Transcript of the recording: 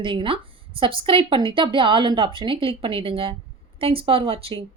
இருந்தீங்கன்னா சப்ஸ்கிரைப் பண்ணிவிட்டு அப்படியே ஆல் என்ற ஆப்ஷனை கிளிக் பண்ணிவிடுங்க. Thanks for வாட்சிங்.